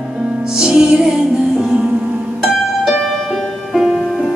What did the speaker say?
しれない。